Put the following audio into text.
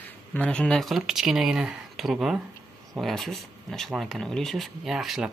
Mana shunday qilib kichkinagina truba qo'yasiz. Mana shlankani ulaysiz, yaxshilab.